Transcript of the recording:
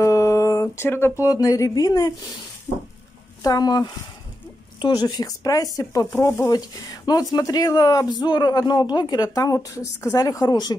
Черноплодной рябины. Там тоже в фикс прайсе попробовать. Ну вот смотрела обзор одного блогера, там вот сказали хороший.